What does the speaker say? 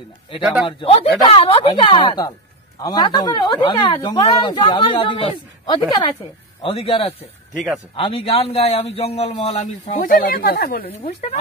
এটা আমার অধিকার, অধিকার। আমার অধিকার, আমি আদিবাসী, অধিকার আছে, অধিকার আছে। ঠিক আছে। আমি গান গাই, আমি জঙ্গলমহল, আমি সাঁওতাল কথা বলুন, বুঝতে।